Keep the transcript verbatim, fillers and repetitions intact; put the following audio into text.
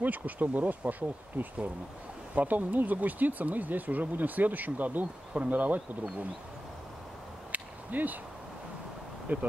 Почку, чтобы рост пошел в ту сторону. Потом, ну, загуститься мы здесь уже будем в следующем году формировать по-другому. Здесь это.